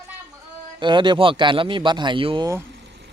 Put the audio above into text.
เออ เดี๋ยวพ้อกัน ลาวมีบัตรให้อยู่